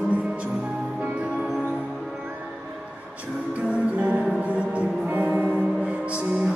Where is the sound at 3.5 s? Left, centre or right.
Right.